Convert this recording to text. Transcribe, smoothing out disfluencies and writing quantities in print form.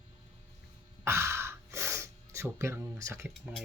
Ah, super ang sakit mga.